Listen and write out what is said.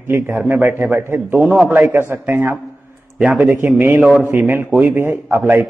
घर में बैठे बैठे दोनों अप्लाई कर सकते हैं आप। यहाँ पे देखिए मेल और फीमेल कोई भी है अप्लाई।